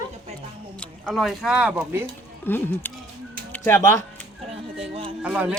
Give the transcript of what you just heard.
อร่อยค่ะบอกดิ แซ่บปะ อร่อยไหม